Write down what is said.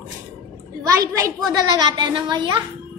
White white पौधा लगाते हैं ना भैया।